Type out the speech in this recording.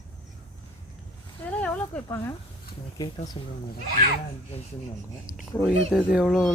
இதெல்லாம் எவ்வளோக்கு விற்பாங்க? கேட்டால் சொல்லுவாங்க மேடம். இதெல்லாம் என்ட்ரன்ஸுன்னு. ஓ, எது எது எவ்வளோ?